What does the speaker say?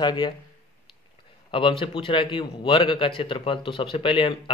आ गया। अब हमसे पूछ रहा है कि वर्ग का क्षेत्रफल, तो सबसे पहले हम